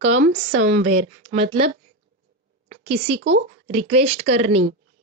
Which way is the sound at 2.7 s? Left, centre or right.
Centre.